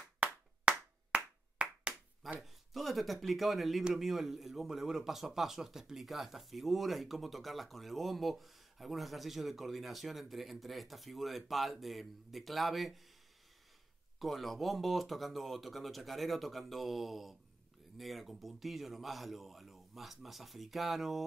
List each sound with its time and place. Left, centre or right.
0.2 s clapping: centre
2.4 s speech: centre
14.2 s speech: centre